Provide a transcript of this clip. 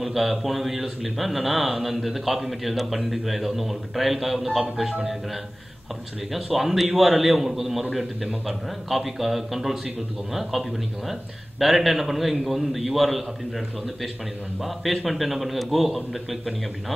உங்களுக்கு போன வீடியோவில் சொல்லியிருப்பேன் என்னன்னா, நான் இந்த இது காப்பி மெட்டீரியல் தான் பண்ணிருக்கிறேன், இதை வந்து உங்களுக்கு ட்ரையலுக்காக வந்து காப்பி பேஸ்ட் பண்ணியிருக்கிறேன் அப்படின்னு சொல்லியிருக்கேன். ஸோ அந்த யூஆர்எல்லே உங்களுக்கு வந்து மறுபடியும் எடுத்து டெமோ காட்டுறேன். Copy control C கொடுத்துக்கோங்க, காப்பி பண்ணிக்கோங்க. டேரெக்டாக என்ன பண்ணுங்க, இங்கே வந்து இந்த யூஆர்எல் அப்படின்ற இடத்துல வந்து பேஸ்ட் பண்ணிடுங்க நண்பா. பேஸ்ட் பண்ணிட்டு என்ன பண்ணுங்க, கோ அப்படின்ற கிளிக் பண்ணீங்க அப்படின்னா.